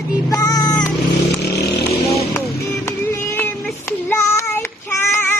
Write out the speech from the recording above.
Diba? Like.